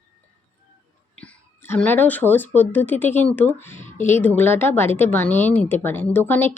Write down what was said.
আপনারাও সহজ পদ্ধতিতে কিন্তু এই ধোকলাটা বাড়িতে বানিয়ে নিতে পারেন। দোকানে।